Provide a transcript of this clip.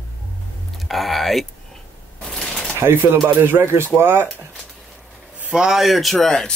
Alright. How you feeling about this record, squad? Fire tracks.